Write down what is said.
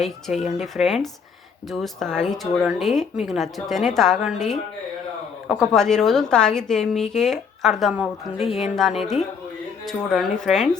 Like చేయండి friends. Juice తాగి చూడండి, మీకు నచ్చితేనే తాగండి. ఒక 10 రోజులు తాగితే మీకే అర్థమవుతుంది ఏందనేది. చూడండి ఫ్రెండ్స్.